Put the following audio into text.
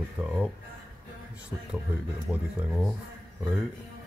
Looked that up. Just looked up how to get the bloody thing off, right?